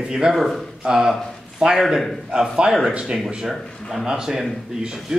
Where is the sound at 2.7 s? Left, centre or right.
Centre.